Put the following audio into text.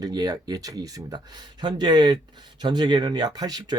이런 예측이 있습니다. 현재 전 세계는 약 80조.